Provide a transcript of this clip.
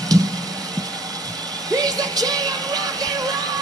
He's the king of rock and roll!